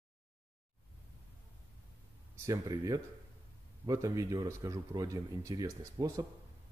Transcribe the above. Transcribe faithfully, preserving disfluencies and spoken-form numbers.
Всем привет! В этом видео расскажу про один интересный способ.